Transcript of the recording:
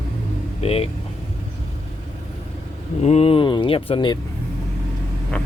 เบรก เงียบสนิท อ่ะ